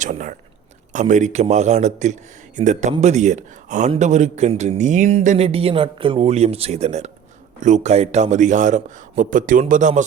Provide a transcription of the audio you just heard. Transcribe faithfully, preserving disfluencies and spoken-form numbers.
சொன்னாள். அமெரிக்க மாகாணத்தில் இந்த தம்பதியர் ஆண்டவருக்கென்று நீண்ட நெடிய நாட்கள் ஊழியம் செய்தனர். லூக்கா எட்டாம் அதிகாரம் முப்பத்தி ஒன்பதாம்.